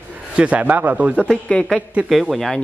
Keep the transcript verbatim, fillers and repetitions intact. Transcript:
Chia sẻ bác là tôi rất thích cái cách thiết kế của nhà anh.